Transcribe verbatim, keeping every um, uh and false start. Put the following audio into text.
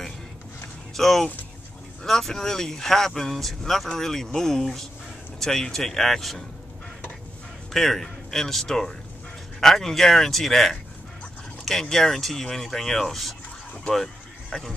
So nothing really happens, nothing really moves until you take action. Period. End of story. I can guarantee that. I can't guarantee you anything else, but I can.